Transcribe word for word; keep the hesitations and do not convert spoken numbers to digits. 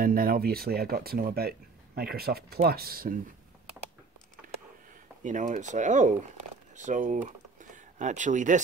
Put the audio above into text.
And then obviously I got to know about Microsoft Plus, and you know, it's like, oh, so actually this.